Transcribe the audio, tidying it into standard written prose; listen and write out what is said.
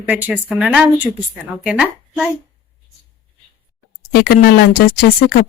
Prepare చేసుకున్నాను, అవి చూపిస్తాను. ఓకేనా? బాయ్. ఇక్కడ నా లంచ్ వచ్చేసి.